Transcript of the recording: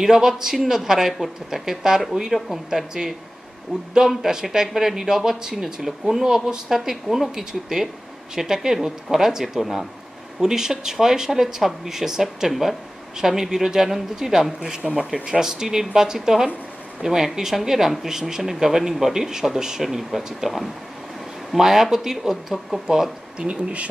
নিরবচ্ছিন্ন ধারায় পড়তে থাকে। তার ওই রকম তার যে উদ্যমটা সেটা একবারে নিরবচ্ছিন্ন ছিল, কোনো অবস্থাতে কোনো কিছুতে সেটাকে রোধ করা যেত না। 1906 সালের 26শে সেপ্টেম্বর স্বামী বিরজানন্দজি রামকৃষ্ণ মঠের ট্রাস্টি নির্বাচিত হন এবং একই সঙ্গে রামকৃষ্ণ মিশনের গভর্নিং বডির সদস্য নির্বাচিত হন। মায়াবতীর অধ্যক্ষ পদ তিনি 1900।